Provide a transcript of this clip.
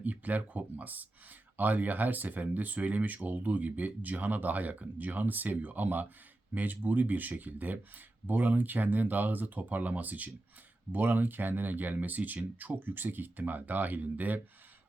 İpler kopmaz. Alya her seferinde söylemiş olduğu gibi Cihan'a daha yakın. Cihan'ı seviyor ama mecburi bir şekilde Bora'nın kendini daha hızlı toparlaması için, Bora'nın kendine gelmesi için çok yüksek ihtimal dahilinde.